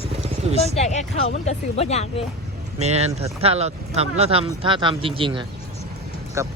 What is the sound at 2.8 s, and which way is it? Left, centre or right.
Speech, right.